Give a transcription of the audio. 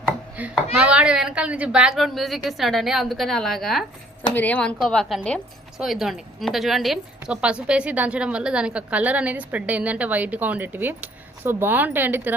మా వాడు వెనకాల నుంచి బ్యాక్గ్రౌండ్ మ్యూజిక్ ఇస్తున్నాడండి, అందుకని అలాగా. సో మీరు ఏం అనుకోబాకండి. సో ఇదండి ఇంకా చూడండి. సో పసుపు వేసి దంచడం వల్ల దానికి కలర్ అనేది స్ప్రెడ్ అయింది, అంటే వైట్గా ఉండేటివి. సో బాగుంటాయండి.